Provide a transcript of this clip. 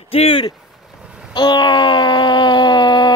Dude. Oh.